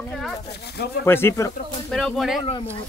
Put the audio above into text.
Pues sí, pero... Pero por eso.